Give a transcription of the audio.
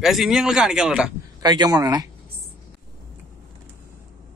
Guys, ഇനി ഞങ്ങൾ കാണിക്കാൻ കേട്ടാ, കഴിക്കാൻ പോണേ.